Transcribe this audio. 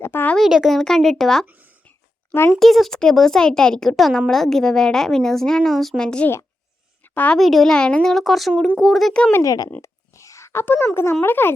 അപ്പോൾ ആ വീഡിയോ ഒക്കെ നിങ്ങൾ കണ്ടിട്ട് വാ. 1K subscribers ആയിട്ടായിരിക്കും കേട്ടോ നമ്മൾ ഗിവ് അവേയുടെ വിന്നേഴ്സിനെ അനൗൺസ്മെൻറ്റ് ചെയ്യാം. അപ്പോൾ ആ വീഡിയോയിലാണ് നിങ്ങൾ കുറച്ചും കൂടി കൂടുതൽ കമൻറ്റ് ഇടുന്നത്. അപ്പോൾ നമുക്ക് നമ്മുടെ കാര്യം.